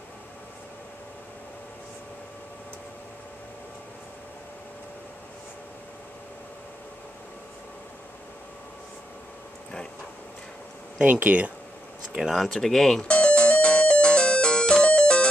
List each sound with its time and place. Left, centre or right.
11.0 s speech: right
12.4 s speech: centre
13.1 s music: left